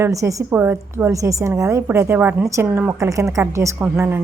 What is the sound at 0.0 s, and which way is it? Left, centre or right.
Speech, right.